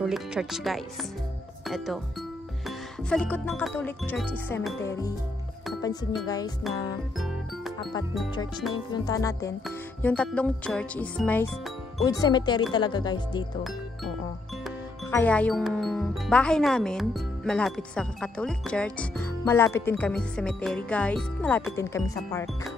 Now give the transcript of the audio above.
Catholic Church, guys. Ito. Sa likod ng Catholic Church is cemetery. Napansin nyo guys na apat na church na yung pinunta natin. Yung tatlong church is may with cemetery talaga guys dito. Oo. Kaya yung bahay namin malapit sa Catholic Church, malapit din kami sa cemetery guys, malapit din kami sa park.